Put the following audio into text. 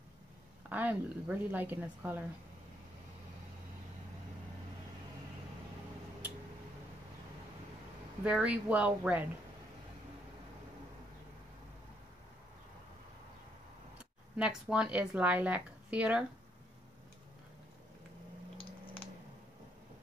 I'm really liking this color. Very well red. Next one is Lilac Theater.